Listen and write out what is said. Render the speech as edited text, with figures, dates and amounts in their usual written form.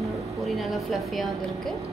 பூரி நல்லா ஃப்ளஃபியாக வந்திருக்கு.